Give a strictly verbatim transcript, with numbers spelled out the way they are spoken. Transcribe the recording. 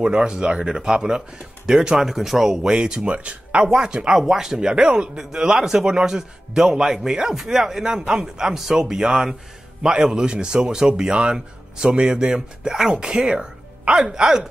Narcissists out here that are popping up, they're trying to control way too much. I watch them. I watch them, y'all. They don't. A lot of self-aware narcissists don't like me. And I'm, and I'm, I'm, I'm so beyond. My evolution is so much so beyond so many of them that I don't care. I, I.